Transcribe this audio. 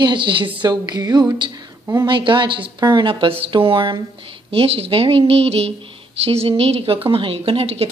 Yeah, she's so cute. Oh my God, she's purring up a storm. Yeah, she's very needy. She's a needy girl. Come on, you're going to have to get